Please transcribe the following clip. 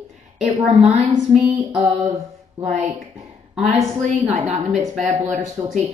It reminds me of, like, honestly, like not to mix bad blood or spill tea.